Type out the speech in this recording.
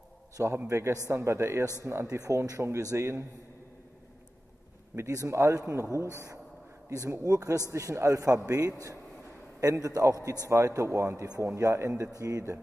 So haben wir gestern bei der ersten Antiphon schon gesehen, mit diesem alten Ruf, diesem urchristlichen Alphabet endet auch die zweite Urantiphon, ja endet jede.